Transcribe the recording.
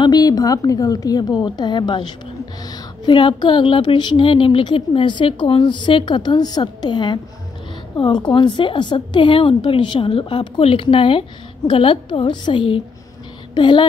भी भाप निकलती है वो होता है बाष्पन। फिर आपका अगला प्रश्न है, निम्नलिखित में से कौन से कथन सत्य हैं और कौन से असत्य हैं, उन पर निशान आपको लिखना है, गलत और सही। पहला।